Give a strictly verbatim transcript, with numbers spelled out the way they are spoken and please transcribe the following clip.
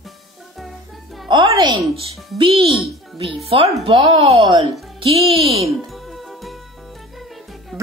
Orange. B. B for ball. Gend.